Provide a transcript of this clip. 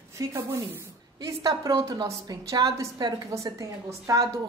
Fica bonito. E está pronto o nosso penteado, espero que você tenha gostado.